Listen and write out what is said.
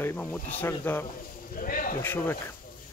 Imam utisak da još uvek.